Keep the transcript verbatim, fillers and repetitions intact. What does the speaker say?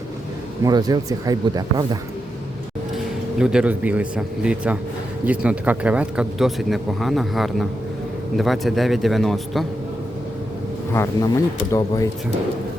В морозилці хай буде, правда? Люди розбіглися. Дивіться, дійсно така креветка досить непогана, гарна. двадцять дев'ять дев'яносто. Гарна, мені подобається.